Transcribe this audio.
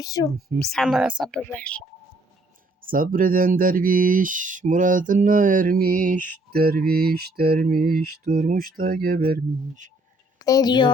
Sen bana sabır ver. Sabreden derviş muradına ermiş, derviş dermiş durmuş da gebermiş. Ne diyor?